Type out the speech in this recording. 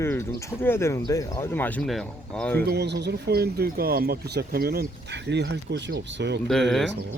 좀 쳐줘야 되는데 아, 좀 아쉽네요. 아유. 김동원 선수는 포핸드가 안 맞기 시작하면은 달리 할 것이 없어요. 네. 플레이에서.